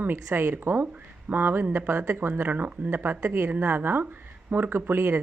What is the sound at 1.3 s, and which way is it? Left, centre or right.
Speech, right.